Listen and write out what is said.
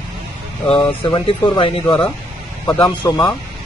74 वाहिनी द्वारा पदाम सोमा।